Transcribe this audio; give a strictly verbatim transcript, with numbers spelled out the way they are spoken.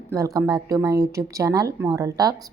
Welcome back to my YouTube channel Moral Talks.